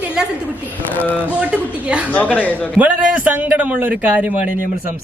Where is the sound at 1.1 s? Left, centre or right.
Right.